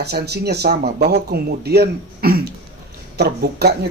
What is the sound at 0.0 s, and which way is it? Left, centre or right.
Speech, right.